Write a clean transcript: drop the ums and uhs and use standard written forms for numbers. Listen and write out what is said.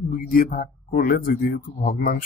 2 দিয়ে ভাগ করলে যেহেতু ভগ্নাংশ।